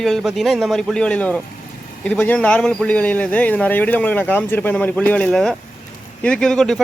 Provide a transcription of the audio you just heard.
வளையல் பார்த்தீங்கன்னா இந்த மாதிரி புள்ளி வளையல் வரும். இது பார்த்தீங்கன்னா நார்மல் புள்ளி வளையல். இது நிறைய வீடியோ உங்களுக்கு நான் காமிச்சிருப்பேன் இந்த மாதிரி புள்ளி வளையல். இதுக்கும் டிஃப்ரெண்ட்.